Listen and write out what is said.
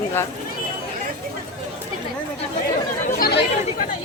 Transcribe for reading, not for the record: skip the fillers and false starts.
का?